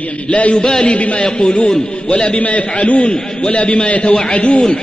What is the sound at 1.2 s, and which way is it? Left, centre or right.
Speech, left.